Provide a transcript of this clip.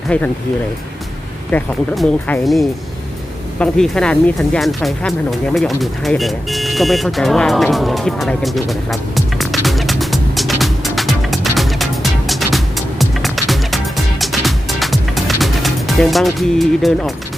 ให้ทันทีเลย แต่ของเมืองไทยนี่ บางทีขนาดมีสัญญาณไฟข้ามถนนยังไม่ยอมหยุดให้เลย ก็ไม่เข้าใจว่าในหัวคิดอะไรกันอยู่นะครับ อย่างบางทีเดินออก